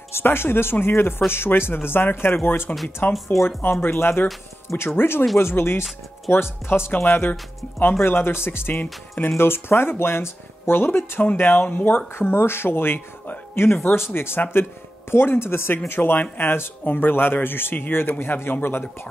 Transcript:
Especially this one here, the first choice in the designer category is going to be Tom Ford Ombre Leather, which originally was released, of course, Tuscan Leather, Ombre Leather 16, and then those private blends were a little bit toned down, more commercially, universally accepted, poured into the signature line as Ombre Leather, as you see here. Then we have the Ombre Leather.